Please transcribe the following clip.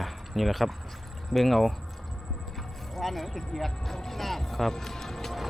นี่แหละครับ เบิ่งเอา ว่าไหนเป็นเกียรติตรงที่น้ำ ครับ